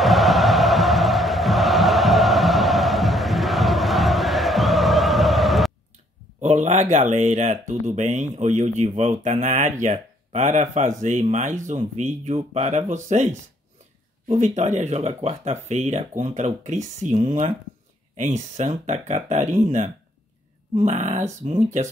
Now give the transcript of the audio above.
Olá galera, tudo bem? Hoje eu de volta na área para fazer mais um vídeo para vocês. O Vitória joga quarta-feira contra o Criciúma em Santa Catarina. Mas muitas